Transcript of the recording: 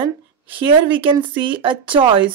Here we can see a choice.